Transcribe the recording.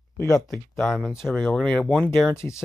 We got the diamonds. Here we go. We're going to get one guaranteed.